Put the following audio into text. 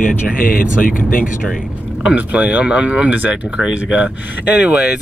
At your head so you can think straight. I'm just playing. I'm just acting crazy, guys. Anyways.